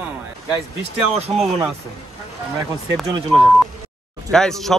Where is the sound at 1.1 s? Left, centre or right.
Centre.